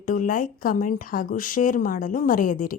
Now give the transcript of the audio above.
Like, comment ಹಾಗೂ share ಮಾಡಲು ಮರೆಯದಿರಿ.